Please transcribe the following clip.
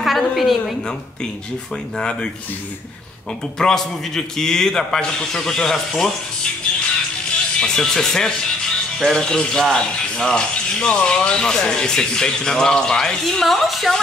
Cara do perigo, hein? Não entendi, foi nada aqui. Vamos pro próximo vídeo aqui da página Professor Cortou Raspou. Uma 160. Perna cruzada, ó. Nossa, esse aqui tá empinando uma paz. E mão no chão.